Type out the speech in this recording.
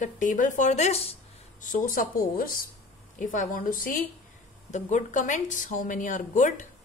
A table for this. So suppose if I want to see the good comments, how many are good.